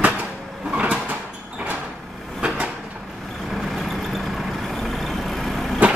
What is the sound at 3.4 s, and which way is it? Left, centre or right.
Vehicle, centre.